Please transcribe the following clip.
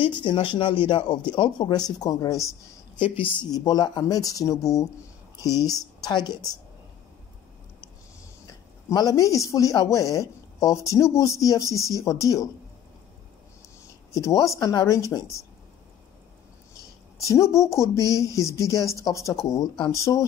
The national leader of the All Progressives Congress, APC, Bola Ahmed Tinubu, his target. Malami is fully aware of Tinubu's EFCC ordeal. It was an arrangement. Tinubu could be his biggest obstacle, and so